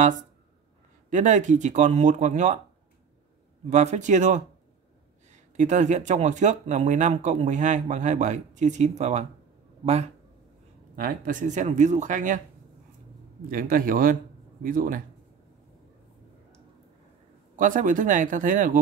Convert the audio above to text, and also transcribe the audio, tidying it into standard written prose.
Đến đây thì chỉ còn một ngoặc nhọn và phép chia thôi. Thì ta thực hiện trong ngoặc trước là 15 cộng 12 bằng 27 chia 9 và bằng 3. Đấy, ta sẽ xét một ví dụ khác nhé, để chúng ta hiểu hơn. Ví dụ này. Quan sát biểu thức này ta thấy là gồm.